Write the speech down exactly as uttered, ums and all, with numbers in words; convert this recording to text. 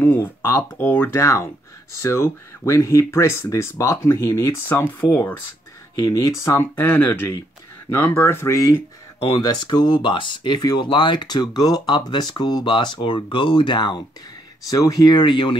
Move up or down. So when he press this button, he needs some force. He needs some energy. Number three, on the school bus. If you would like to go up the school bus or go down. So here you need.